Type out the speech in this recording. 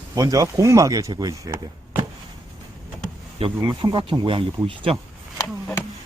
먼저 고무마개를 제거해 주셔야 돼요. 여기 보면 삼각형 모양이 보이시죠?